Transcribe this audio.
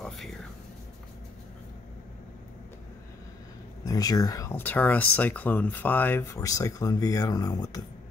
Off here. There's your Altara Cyclone 5 or Cyclone V. I don't know what the